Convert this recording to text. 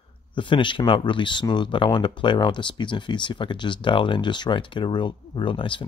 The finish came out really smooth, but I wanted to play around with the speeds and feeds, see if I could just dial it in just right to get a real, real nice finish.